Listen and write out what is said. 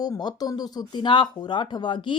ಮತ್ತೊಂದು ಸುತ್ತಿನ ಹೋರಾಟವಾಗಿ.